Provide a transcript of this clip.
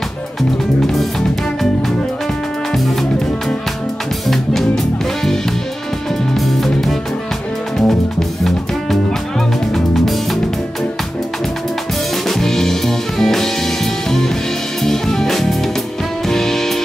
(no speech)